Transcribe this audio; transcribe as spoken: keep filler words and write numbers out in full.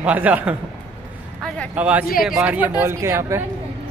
मजा। अब आ चुके हैं बाहर ये मॉल के यहाँ पे।